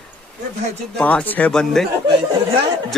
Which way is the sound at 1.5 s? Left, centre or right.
Centre.